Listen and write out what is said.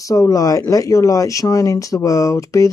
Soul light, let your light shine into the world. Be